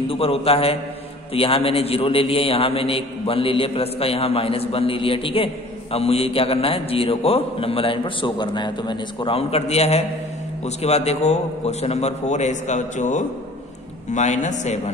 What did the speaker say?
बिंदु पर होता है। तो यहाँ मैंने 0 ले लिया, यहाँ मैंने एक 1 ले लिया प्लस का, यहाँ -1 ले लिया, ठीक है। अब मुझे क्या करना है, 0 को नंबर लाइन पर शो करना है, तो मैंने इसको राउंड कर दिया है। उसके बाद देखो क्वेश्चन नंबर 4 है इसका बच्चों -7।